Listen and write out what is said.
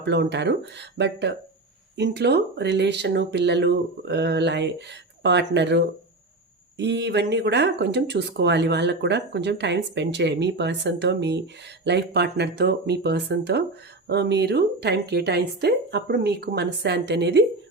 ఉంటారు. బట్ ఇంట్లో రిలేషను, పిల్లలు, పార్ట్నరు ఇవన్నీ కూడా కొంచెం చూసుకోవాలి. వాళ్ళకు కూడా కొంచెం టైం స్పెండ్ చేయాలి. మీ పర్సన్తో, మీ లైఫ్ పార్ట్నర్తో, మీ పర్సన్తో మీరు టైం కేటాయిస్తే అప్పుడు మీకు మనశ్శాంతి అనేది.